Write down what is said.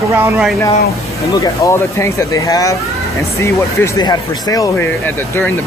Around right now and look at all the tanks that they have and see what fish they had for sale here during the